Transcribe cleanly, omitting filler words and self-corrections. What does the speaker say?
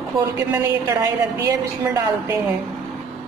खोल के मैंने ये कढ़ाई रख दी है, अब इसमें डालते हैं।